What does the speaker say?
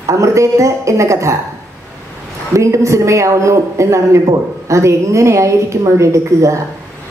അമൃതേത്ത് എന്ന കഥ വീണ്ടും സിനിമയാവുന്നു എന്നറിഞ്ഞപ്പോൾ അതെങ്ങനെയായിരിക്കും അവരെടുക്കുക?